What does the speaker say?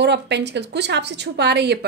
Four of pentacles, कुछ आपसे छुपा रही है।